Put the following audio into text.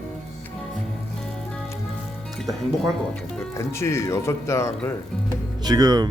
일단 행복할 것 같아. 벤치 6장을 지금.